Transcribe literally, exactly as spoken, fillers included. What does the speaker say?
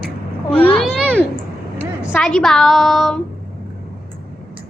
อืมစားကြည့်ပါဦး။